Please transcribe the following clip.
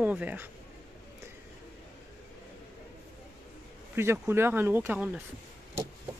En vert. Plusieurs couleurs, 1,49 €.